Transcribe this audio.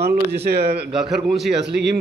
मान लो जैसे गाखर कौन सी असली घी।